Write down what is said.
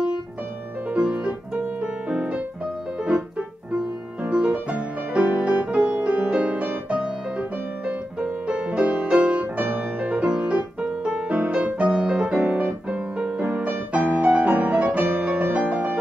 (no speech)